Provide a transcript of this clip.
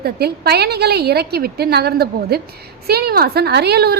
பயணிகளை இறக்கிவிட்டு நகர்ந்தபோது சீனிவாசன் அரியலூர்.